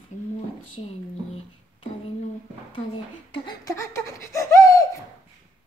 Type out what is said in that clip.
Močenie. Tare nu, tare,.